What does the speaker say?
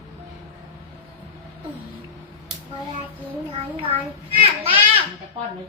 เวลากินก่อนก่อนแม่ มันจะป้อนหรือ